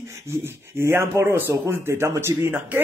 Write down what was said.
Eyampoloosa okunteeta mu kibiina.